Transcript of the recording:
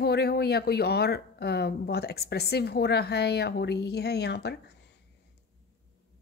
हो रहे हो या कोई और बहुत एक्सप्रेसिव हो रहा है या हो रही है यहाँ पर।